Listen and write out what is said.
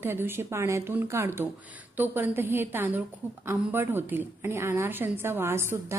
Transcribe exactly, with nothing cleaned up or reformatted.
दिवशी पाण्यातून काढतो तोपर्यंत हे तांदूळ खूप आंबट होतील आणि अनारशांचा वास सुद्धा.